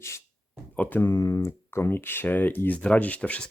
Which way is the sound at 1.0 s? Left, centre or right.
Left.